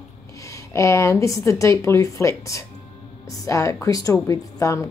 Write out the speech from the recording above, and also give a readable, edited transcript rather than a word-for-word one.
And this is the deep blue flecked crystal with